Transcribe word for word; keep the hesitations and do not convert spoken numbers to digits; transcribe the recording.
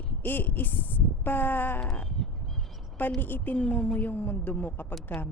I, is, pa, paliitin mo mo yung mundo mo kapag ka.